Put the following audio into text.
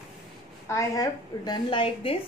I have done like this.